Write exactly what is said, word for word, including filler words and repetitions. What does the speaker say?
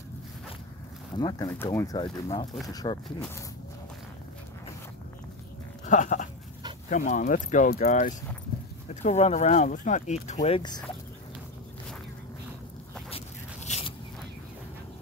I'm not gonna go inside your mouth. Those are sharp teeth. Come on, let's go, guys. Let's go run around. Let's not eat twigs.